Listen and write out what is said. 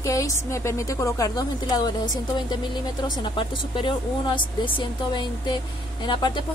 Case me permite colocar dos ventiladores de 120 milímetros en la parte superior, uno de 120 en la parte posterior.